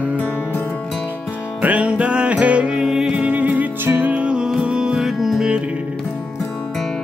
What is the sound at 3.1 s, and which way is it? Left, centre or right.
Music, right.